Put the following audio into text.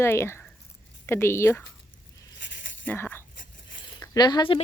อยๆ ก็ดีอยู่นะคะ แล้วเฮาสิไป